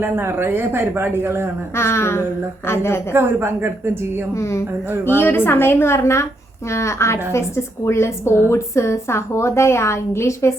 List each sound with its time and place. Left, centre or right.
0.0 s speech: right
1.7 s a woman's voice: left
3.1 s speech: right
4.4 s a woman's voice: left